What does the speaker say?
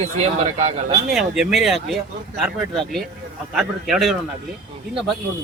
CM ಬರಕ್ಕಾಗಲ್ಲ. ಮೊನ್ನೆ ಒಂದು MLA ಆಗಲಿ, ಕಾರ್ಪೊರೇಟರ್ ಆಗಲಿ, ಆ ಕಾರ್ಪೊರೇಟರ್ ಕೆಳಗಡೆ ಆಗಲಿ, ಇನ್ನು ಬಾಕಿ.